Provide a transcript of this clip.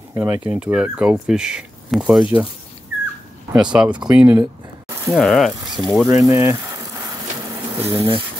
I'm going to make it into a goldfish enclosure. I'm going to start with cleaning it. All right, some water in there. Put it in there.